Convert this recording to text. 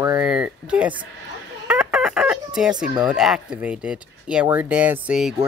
We're dancing mode activated. Yeah, we're dancing.